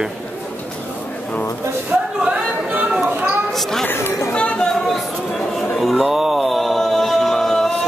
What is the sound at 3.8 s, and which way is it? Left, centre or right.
Speech, left.